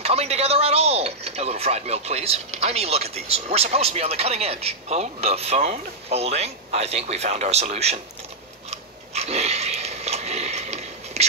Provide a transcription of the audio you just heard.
Coming together at all. A little fried milk, please. I mean, look at these. We're supposed to be on the cutting edge. Hold the phone. Holding. I think we found our solution.